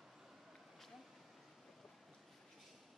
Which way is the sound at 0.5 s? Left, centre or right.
Centre.